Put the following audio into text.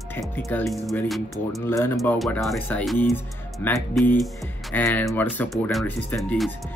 Technical is very important. Learn about what RSI is, MACD, and what support and resistance is.